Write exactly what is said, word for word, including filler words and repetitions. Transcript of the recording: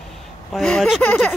Biological.